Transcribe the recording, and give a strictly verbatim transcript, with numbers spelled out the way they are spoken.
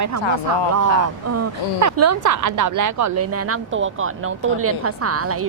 ไปทั้งหมด สาม สามรอบ รอบ ค่ะ เอออ ม แต่เริ่มจากอันดับแรกก่อนเลยแนะนำตัวก่อนน้องตูน โอเค เรียนภาษาอะไร